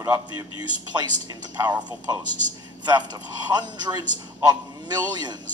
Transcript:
Up the abuse, placed into powerful posts. Theft of hundreds of millions.